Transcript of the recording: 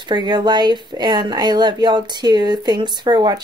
For your life, and I love y'all too. Thanks for watching.